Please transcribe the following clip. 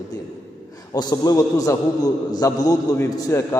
Людину. Особливо ту заблудлу вівцю, яка